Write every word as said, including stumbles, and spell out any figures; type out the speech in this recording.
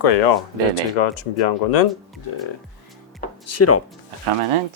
거예요. 근데 네네. 제가 준비한 거는 이제 시럽. 그러면은.